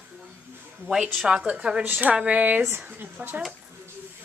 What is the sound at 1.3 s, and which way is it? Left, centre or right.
Speech, right.